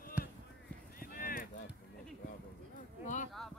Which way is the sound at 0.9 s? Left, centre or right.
Left.